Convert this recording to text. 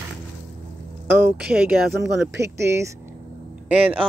Okay, guys, I'm going to pick these. And